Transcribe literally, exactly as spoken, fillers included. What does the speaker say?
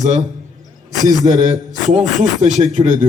Sizlere sonsuz teşekkür ediyorum.